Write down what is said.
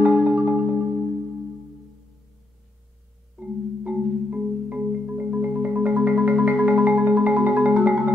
(no speech)